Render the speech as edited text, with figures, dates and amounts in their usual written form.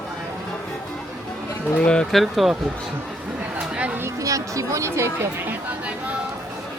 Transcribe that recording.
원래 캐릭터가 그렇지. 난 이 그냥 기본이 제일 귀엽다.